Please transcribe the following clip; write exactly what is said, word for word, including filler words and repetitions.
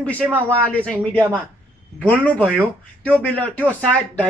विषयमा उहाँले चाहिँ मिडियामा बोल्नुभयो त्यो बेला त्यो सायद।